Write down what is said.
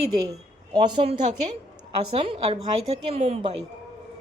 দে অসম থাকে, আসাম, আর ভাই থাকে মুম্বাই।